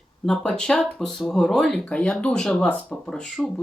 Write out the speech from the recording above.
На початку свого ролика я дуже вас попрошу,